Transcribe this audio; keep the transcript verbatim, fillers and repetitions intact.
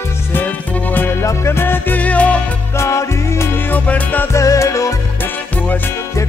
Se fue la que me dio cariño verdadero. Después llegó.